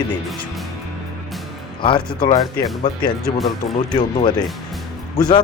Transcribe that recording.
നിയമിച്ചു. 1985 മുതൽ 91 വരെ ഗുജറാത്ത്.